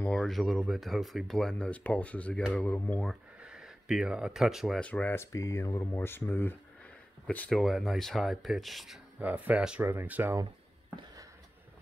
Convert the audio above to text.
Enlarged a little bit to hopefully blend those pulses together a little more, be a touch less raspy and a little more smooth, but still that nice high-pitched, fast revving sound.